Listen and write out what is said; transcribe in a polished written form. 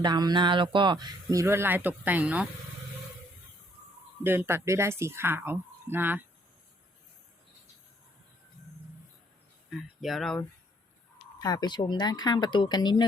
ดำนะแล้วก็มีลวดลายตกแต่งเนาะ เดินตัดด้วยด้ายสีขาวนะ เดี๋ยวเรา พาไปชมด้านข้างประตูกันนิดนึง